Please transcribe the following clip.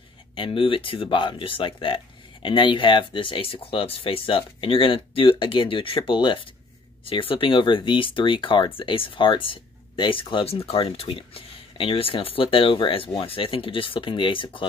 And move it to the bottom, just like that. And now you have this Ace of Clubs face up. And you're going to do, again, do a triple lift. So you're flipping over these three cards, the Ace of Hearts, the Ace of Clubs, and the card in between it. And you're just going to flip that over as one. So I think you're just flipping the Ace of Clubs.